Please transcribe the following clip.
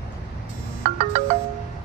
(no speech)